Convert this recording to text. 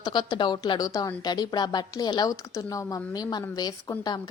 కొత్త కొత్త డౌట్లు అడుగుతూ ఉంటాడు. ఇప్పుడు ఆ బట్టలు ఎలా ఉతుకుతున్నావు మమ్మీ, మనం వేసుకుంటాం.